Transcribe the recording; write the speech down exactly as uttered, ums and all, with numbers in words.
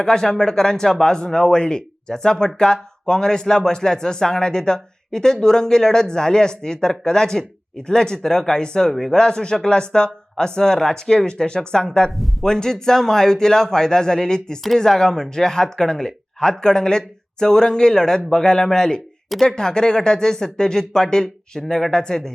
प्रकाश आंबेडकरांच्या बाजूनं वळली, ज्याचा फटका काँग्रेसला बसल्याचं सांगण्यात येतं. इथे दुरंगी लढत झाली असती तर कदाचित इथलं चित्र काहीसं वेगळं असू शकलं असतं, असं राजकीय विश्लेषक सांगतात. वंचितचा महायुतीला फायदा झालेली तिसरी जागा म्हणजे हातकणंगले. हातकणंगलेत चौरंगी लढत बघायला मिळाली. इथे ठाकरे गटाचे सत्यजित पाटील, शिंदे गटाचे.